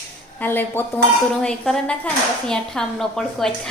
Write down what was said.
હાલે પોતું અધૂરું હોય એ કરી નાખા ને પછી અહીંયા ઠામનો પડકો.